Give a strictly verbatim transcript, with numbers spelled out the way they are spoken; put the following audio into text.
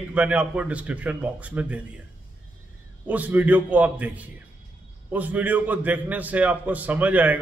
मैंने आपको description box में दे दिया है, उस वीडियो को आप देखिए। उस वीडियो को देखने से आपको समझ आएगा।